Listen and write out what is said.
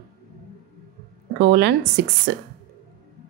colon 6.